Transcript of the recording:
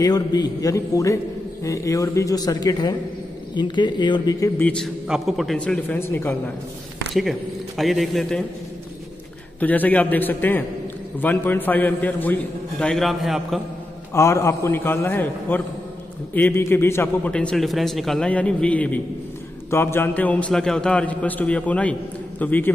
ए और बी यानी पूरे ए और बी जो सर्किट है इनके ए और बी के बीच आपको पोटेंशियल डिफरेंस निकालना है। ठीक है, आइए देख लेते हैं। तो जैसे कि आप देख सकते हैं 1.5 एम्पियर वही डायग्राम है आपका, आर आपको निकालना है और ए बी के बीच आपको पोटेंशियल डिफरेंस निकालना है यानी VAB। तो आप जानते हैं ओम्स लॉ क्या होता है, R equals to V upon I। तो वी की